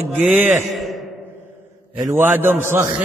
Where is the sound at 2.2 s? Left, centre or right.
Right.